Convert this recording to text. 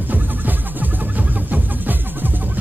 (no speech)